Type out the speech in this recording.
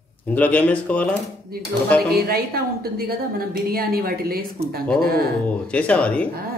ఇందులోకి ఏం వేసుకోవాలా? దీంట్లో మనకి రైతా ఉంటుంది కదా, మనం బిర్యానీ వాటిలో వేసుకుంటాం కదా. చేసావా అది?